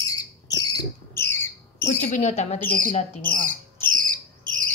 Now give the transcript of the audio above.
कुछ भी नहीं होता, मैं तुझे खिलाती हूँ।